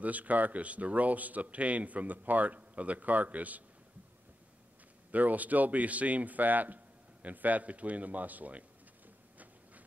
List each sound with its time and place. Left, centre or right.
0.0 s speech: right
5.1 s speech: right